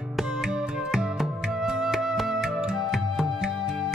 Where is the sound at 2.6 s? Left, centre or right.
Centre.